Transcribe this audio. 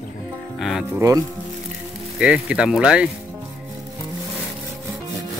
Nah, turun. Oke, kita mulai.